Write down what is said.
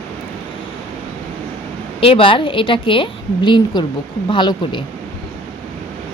এবার এটাকে ব্লেন্ড করব খুব ভালো করে।